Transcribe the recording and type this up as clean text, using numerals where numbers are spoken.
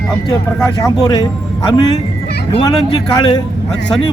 आमचे प्रकाश आंबोरे, आम्ही युवानंदजी काळे आणि सनी.